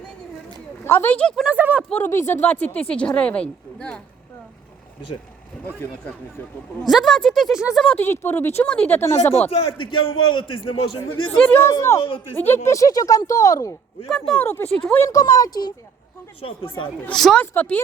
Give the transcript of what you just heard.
А ви йдіть на завод поробіть за 20 тисяч гривень. Біжи. За 20 тисяч на завод ідіть поробіть. Чому не йдете на Я завод? контрактник, я уволитись не можу. Інвалідом Серйозно? Ідіть пишіть у контору. В контору пишіть, в воєнкоматі. Що писати? Щось, папір.